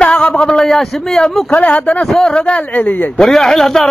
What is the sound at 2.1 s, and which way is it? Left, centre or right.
Speech, centre.